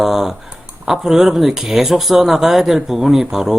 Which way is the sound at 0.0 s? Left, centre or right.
Centre.